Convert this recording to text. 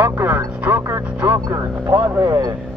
Drunkards, drunkards, drunkards, potheads.